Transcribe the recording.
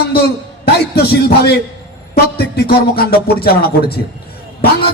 দায়িত্বশীলভাবে প্রত্যেকটি কর্মকাণ্ড পরিচালনা করেছে। বাংলাদেশ।